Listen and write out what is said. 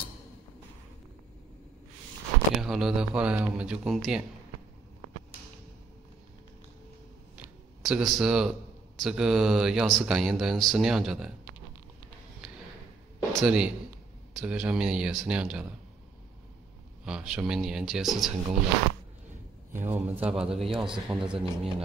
连好了的话呢，我们就供电。这个时候，这个钥匙感应灯是亮着的，这里这个上面也是亮着的，说明连接是成功的。然后我们再把这个钥匙放在这里面来。